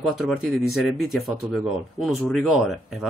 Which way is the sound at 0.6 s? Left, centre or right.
Centre.